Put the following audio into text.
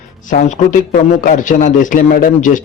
सांस्कृतिक प्रमुख अर्चना देसले मॅडम, ज्येष्ठ.